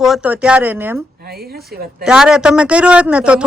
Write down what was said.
હતો ત્યારે ને એમ. હા, એ હાચી વાત. ત્યારે તમે કર્યું હોત ને તો.